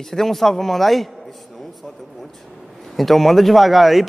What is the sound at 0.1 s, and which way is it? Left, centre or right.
Speech, centre.